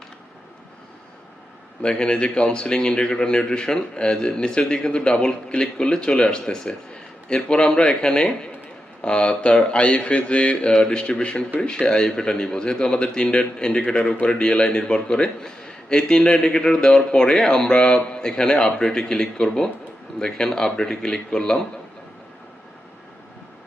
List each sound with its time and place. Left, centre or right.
1.8 s a man's voice: centre